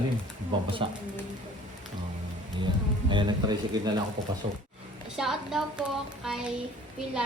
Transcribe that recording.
Babasa. Ayan. Ayan, nag-tricycle na lang ako papasok. Shout daw po kay Pilar.